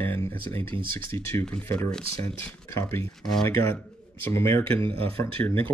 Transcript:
And it's an 1862 Confederate cent copy. I got some American Frontier nickel.